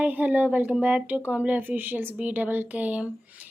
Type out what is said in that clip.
Hi, hello, welcome back to Komali Officials BKKM.